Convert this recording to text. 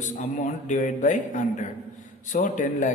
Amount divided by 100. So 10 lakh.